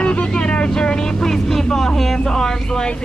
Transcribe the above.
We begin our journey, please keep all hands, arms, legs,